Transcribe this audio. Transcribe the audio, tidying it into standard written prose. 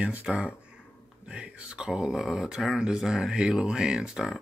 Hand stop. It's called Tyron Design Halo Hand Stop.